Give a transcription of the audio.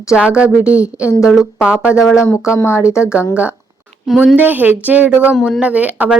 ಜಾಗ ಬಿಡಿ ಎಂದಳು ಪಾಪದವಳ ಮುಖ ಮಾಡಿದ ಗಂಗಾ. ಮುಂದೆ ಹೆಜ್ಜೆ ಇಡುವ ಮುನ್ನವೇ ಅವಳ.